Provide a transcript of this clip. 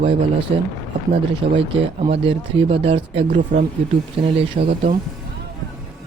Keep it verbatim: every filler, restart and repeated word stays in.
সবাই ভালো আছেন। আপনাদের সবাইকে আমাদের three brothers agro farm YouTube চ্যানেলে স্বাগতম।